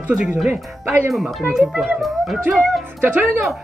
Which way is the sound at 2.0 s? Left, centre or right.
Centre.